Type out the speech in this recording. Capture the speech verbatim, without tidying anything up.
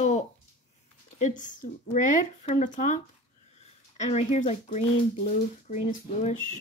So it's red from the top, and right here's like green, blue, green is bluish.